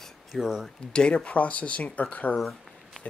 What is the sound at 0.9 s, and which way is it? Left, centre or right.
Speech, left.